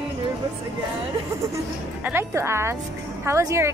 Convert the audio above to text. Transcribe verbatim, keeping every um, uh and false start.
Nervous again. I'd like to ask, how was your